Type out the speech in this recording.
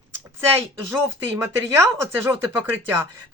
Цей жовтий матеріал, оце жовте покриття.